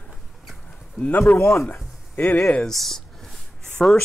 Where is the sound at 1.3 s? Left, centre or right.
Left.